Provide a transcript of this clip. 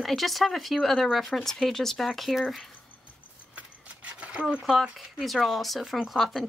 I just have a few other reference pages back here. World Clock, these are all also from Cloth and